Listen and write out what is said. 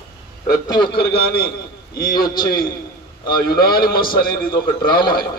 ప్రతి ఒక్కరు కానీ ఈ వచ్చి యునానిమస్ అనేది ఇది ఒక డ్రామా.